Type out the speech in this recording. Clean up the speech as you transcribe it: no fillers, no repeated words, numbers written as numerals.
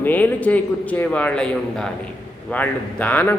మేలు చేకూర్చే వాళ్ళై ఉండాలి. వాళ్ళు దాన.